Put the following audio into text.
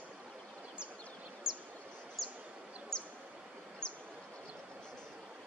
(no speech)